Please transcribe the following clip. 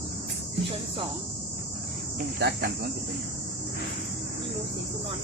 อยู่ชั้นสอง มึงจักกันตัวมันสิเป็น ไม่รู้สิกูนอน